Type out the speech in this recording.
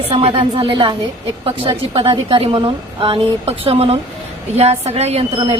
समाधान झालेलं आहे. एक पक्षाची पदाधिकारी म्हणून आणि पक्ष म्हणून या सगळ्या यंत्रणेला.